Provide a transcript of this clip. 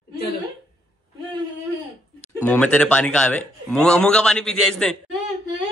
चलो। मुंह में तेरे पानी कहाँ है? मुंह का पानी पी दिया इसने।